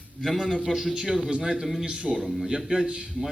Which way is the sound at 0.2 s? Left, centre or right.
Centre.